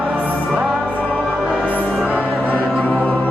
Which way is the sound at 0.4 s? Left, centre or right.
Centre.